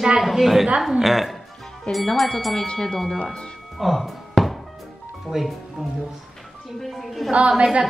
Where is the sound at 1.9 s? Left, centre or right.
Left.